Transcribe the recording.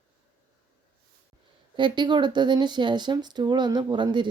കെട്ടിക്കൊടുത്തതിന് ശേഷം സ്റ്റൂളൊന്ന് പുറംതിരിച്ചു.